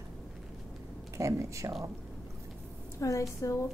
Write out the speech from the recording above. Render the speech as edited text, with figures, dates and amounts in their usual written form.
Cabinet shop. Are they still